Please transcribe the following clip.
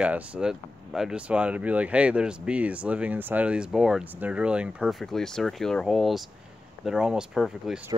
Guess that I just wanted to be like, hey, there's bees living inside of these boards, and they're drilling perfectly circular holes that are almost perfectly straight.